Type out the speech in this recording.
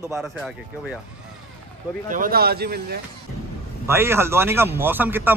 दोबारा से आके। क्यों भैया? तो अभी क्या पता आज ही मिल जाए। भाई हल्द्वानी का मौसम कितना।